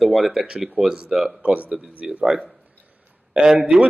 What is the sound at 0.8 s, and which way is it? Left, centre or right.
Speech, right.